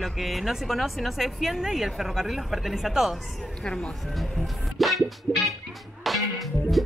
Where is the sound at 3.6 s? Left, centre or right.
Centre.